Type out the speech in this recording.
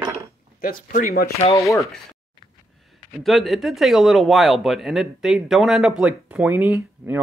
That's pretty much how it works. It did take a little while, but they don't end up like pointy.